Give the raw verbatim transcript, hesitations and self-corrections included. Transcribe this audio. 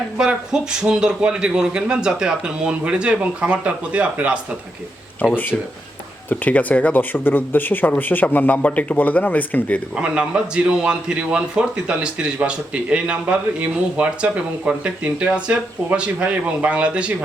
একবারে খুব সুন্দর কোয়ালিটি গরু কিনবেন, যাতে আপনার মন ভরে যায় এবং খামারটার প্রতি আপনার আস্থা থাকে। এই হচ্ছে অবশ্যই। ব্যাপার। তো ঠিক আছে কাকা, দর্শকদের উদ্দেশ্যে সর্বশেষ আপনার নাম্বারটা একটু বলে দেন, আমরা স্ক্রিনে দিয়ে দেবো। আমার number zero one three one four তেতাল্লিশ তিরিশ বাষট্টি। এই নাম্বার ইমো, হোয়াটসঅ্যাপ এবং কন্ট্যাক্ট তিনটে আছে। প্রবাসী ভাই এবং বাংলাদেশি।